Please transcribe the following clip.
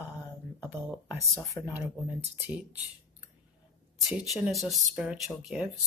about I suffer not a woman to teach. Teaching is a spiritual gift.